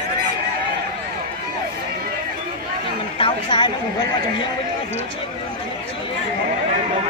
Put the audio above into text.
មិនតោខ្សែហ្នឹងវិញមកចំហៀងវិញមកស្រួលជាង។